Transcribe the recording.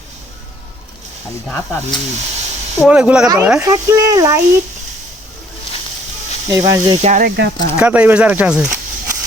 খালি গাতা রে। অনেকগুলা কাতা না? থাকলে লাইট। এই পাশে দেখি আরেক গাতা। কাতা এই পাশে আরেকটা আছে।